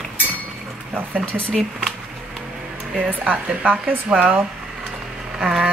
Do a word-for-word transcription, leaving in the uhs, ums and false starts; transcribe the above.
The authenticity is at the back as well. And